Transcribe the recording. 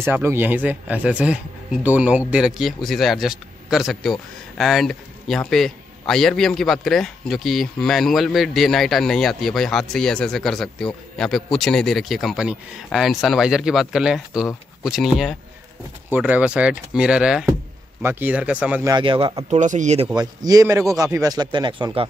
इसे आप लोग यहीं से ऐसे ऐसे दो नोक दे रखी है, उसी से एडजस्ट कर सकते हो। एंड यहाँ पे IRVM की बात करें, जो कि मैनुअल में डे नाइट नहीं आती है भाई, हाथ से ही ऐसे ऐसे कर सकते हो, यहाँ पे कुछ नहीं दे रखी है company. And sun visor की बात कर लें तो कुछ नहीं है, को driver side mirror है। बाकी इधर का समझ में आ गया होगा। अब थोड़ा सा ये देखो भाई, ये मेरे को काफ़ी बेस्ट लगता है नेक्सॉन का।